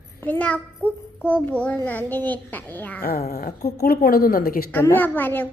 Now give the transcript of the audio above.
പിന്നെ അക്കു പോകുന്നത് കിട്ടില്ല. ആ, അക്കു സ്കൂളിൽ പോണതൊന്നും നന്ദയ്ക്ക് ഇഷ്ടമല്ല. അമ്മ പറയും.